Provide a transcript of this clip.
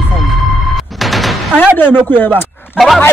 Anyị adịghị emekwu ya ebe a. Baba.